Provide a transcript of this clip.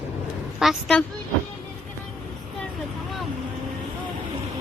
Bastım. Böyle yerleri falan gösterme, tamam mı?